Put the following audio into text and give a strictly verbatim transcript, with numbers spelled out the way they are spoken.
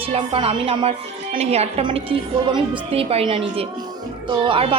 কারণ আমি না আমার মানে হেয়ারটা মানে কী করবো আমি বুঝতেই পারি না নিজে। তো আর।